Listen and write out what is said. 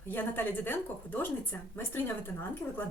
Я Наталя Діденко, художниця, майстриня витинанки, викладач.